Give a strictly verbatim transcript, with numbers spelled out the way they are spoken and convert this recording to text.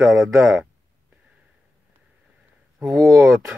Да. Вот.